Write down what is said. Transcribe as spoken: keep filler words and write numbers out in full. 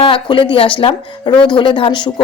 খুলে দিয়ে আসলাম। রোদ হলে ধান শুকো।